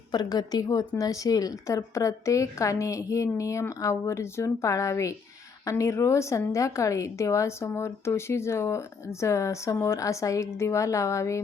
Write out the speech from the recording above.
प्रगती होत नसेल तर प्रत्येकाने हे नियम आवर्जून पाळावे आणि रोज संध्याकाळी देवासमोर तुळशीजवळ समोर असा एक दिवा लावावे.